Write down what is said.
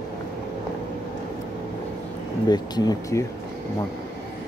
Um bequinho aqui, uma.